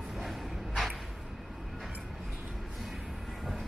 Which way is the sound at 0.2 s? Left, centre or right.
Centre.